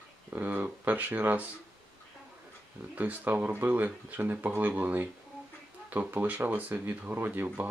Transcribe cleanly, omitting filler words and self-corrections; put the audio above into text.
Перший раз той став робили, ще не поглиблений, то полишалося від городів багато.